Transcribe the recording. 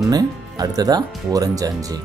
1, அடுத்ததாக ஓரஞ்சு 5.